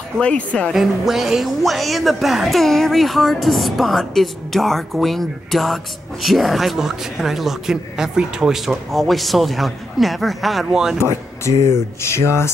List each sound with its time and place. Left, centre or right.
0.2 s speech: centre
0.7 s a woman's voice: centre
11.0 s speech: left